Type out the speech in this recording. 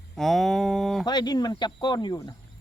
อ๋อ เพราะไอ้ดินมันจับก้อนอยู่นะ